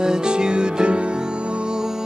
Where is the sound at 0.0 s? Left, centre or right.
Centre.